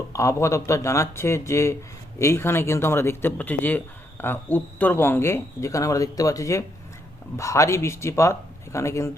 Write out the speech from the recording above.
আবহাওয়া দপ্তর জানাচ্ছে যে এইখানে কিন্তু আমরা দেখতে পাচ্ছি যে উত্তরবঙ্গে যেখানে আমরা দেখতে পাচ্ছি যে ভারী বৃষ্টিপাত, এখানে কিন্তু।